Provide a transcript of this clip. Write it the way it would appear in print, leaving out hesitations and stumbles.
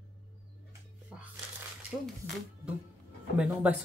Boum, boum, boum. Maintenant, on va.